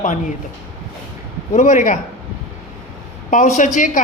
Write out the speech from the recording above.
पाणी येतं, बरोबर आहे का? पावसाचे.